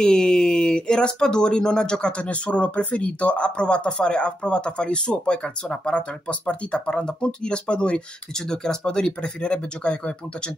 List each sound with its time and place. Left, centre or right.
0.0 s speech: centre
8.4 s speech: centre